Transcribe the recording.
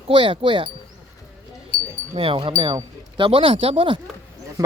กล้วยอ่ะกล้วยอ่ะ ไม่เอาครับไม่เอาจับบนนะจับบนนะ